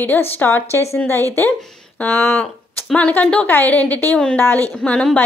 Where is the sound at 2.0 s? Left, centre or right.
Centre.